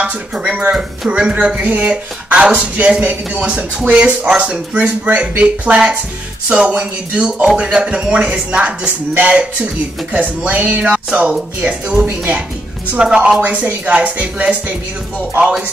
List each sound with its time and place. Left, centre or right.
0.0 s speech: right